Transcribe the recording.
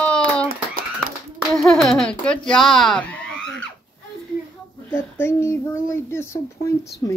Good job. That thingy really disappoints me.